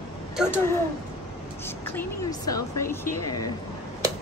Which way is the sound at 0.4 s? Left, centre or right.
Centre.